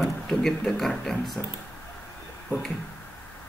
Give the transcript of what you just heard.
To get the correct answer. Okay.